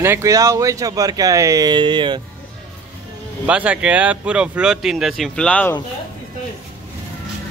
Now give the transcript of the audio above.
Ten cuidado, Wicho, porque ay, Dios, vas a quedar puro floating desinflado.